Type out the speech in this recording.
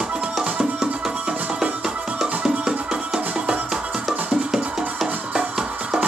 (no speech)